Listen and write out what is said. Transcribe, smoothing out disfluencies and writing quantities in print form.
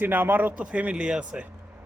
না, আমারও তো ফ্যামিলি আছে।